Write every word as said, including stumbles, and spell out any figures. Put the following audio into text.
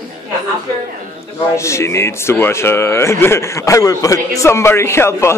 She needs to wash her. I will put somebody help us.